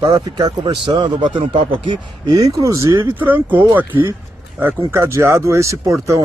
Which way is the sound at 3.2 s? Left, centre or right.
Right.